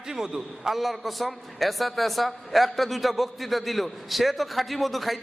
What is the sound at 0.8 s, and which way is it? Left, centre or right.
A man's voice, centre.